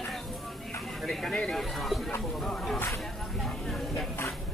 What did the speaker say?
Elikkä 4 saa sillä 30.